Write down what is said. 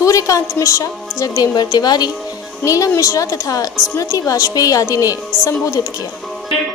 सूर्यकांत मिश्रा, जगदेम्बर तिवारी, नीलम मिश्रा तथा स्मृति वाजपेयी आदि ने संबोधित किया।